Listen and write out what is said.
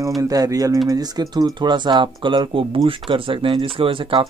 को मिलता है रियलमी में, जिसके थ्रू थोड़ा सा आप कलर को बूस्ट कर सकते हैं, जिसकी वजह से काफ़ी।